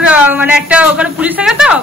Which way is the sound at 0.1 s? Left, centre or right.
Centre.